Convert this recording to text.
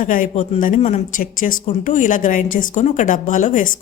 అయిపోతుందని మనం చెక్ చేసుకుంటూ ఇలా గ్రైండ్ చేసుకొని ఒక డబ్బాలో వేసుకోవాలి.